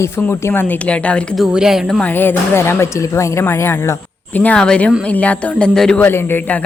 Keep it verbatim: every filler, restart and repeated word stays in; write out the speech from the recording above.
വൈഫും കുട്ടിയും വന്നിട്ടില്ല കേട്ടോ. അവർക്ക് ദൂരെ ആയതുകൊണ്ട് മഴ ആയതുകൊണ്ട് വരാൻ പറ്റിയില്ല. ഇപ്പോൾ ഭയങ്കര മഴയാണല്ലോ. പിന്നെ അവരും ഇല്ലാത്തതുകൊണ്ട് എന്തോ ഒരു പോലെ ഉണ്ട് കേട്ടോ.